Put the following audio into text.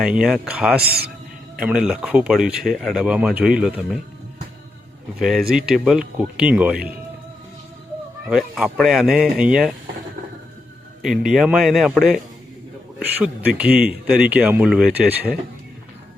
અહીંયા ખાસ એમણે લખવું પડ્યું છે, આ ડબ્બામાં જોઈ લો તમે, vegetable cooking oil. હવે આપણે આને અહીંયા ઇન્ડિયામાં એને આપણે શુદ્ધ ઘી તરીકે અમૂલ વેચે છે.